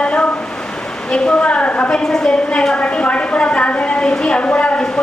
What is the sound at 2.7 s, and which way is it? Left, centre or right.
A woman's voice, left.